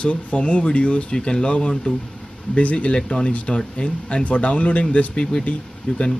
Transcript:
So for more videos, you can log on to busyelectronics.in, and for downloading this PPT, you can